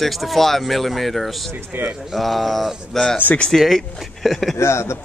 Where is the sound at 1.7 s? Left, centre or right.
Right.